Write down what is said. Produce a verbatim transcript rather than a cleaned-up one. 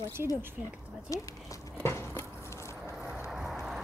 Droitier, donc je fais la droitier.